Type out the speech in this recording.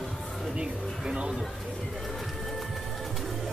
Ding, genauso.